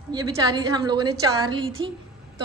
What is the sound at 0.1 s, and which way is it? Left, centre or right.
A woman's voice, centre.